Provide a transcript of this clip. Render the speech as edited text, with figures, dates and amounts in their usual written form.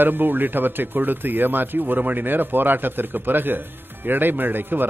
கரும்பு உள்ளிட்டவற்றை கொடுத்து ஏமாற்றி ஒரு மணி நேர போராட்டத்திற்கு பிறகு எடை மேடைக்கு வர.